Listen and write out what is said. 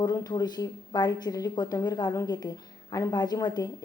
वरून थोडीशी बारीक चिरलेली कोथिंबीर घालून घेते आणि भाजीमध्ये.